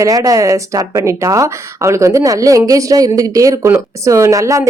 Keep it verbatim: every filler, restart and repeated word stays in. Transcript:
விளையாட ஸ்டார்ட் பண்ணிட்டா. அவளுக்கு வந்து நல்ல எங்கேஜ்டாக இருந்துக்கிட்டே இருக்கணும். ஸோ நல்லா அந்த.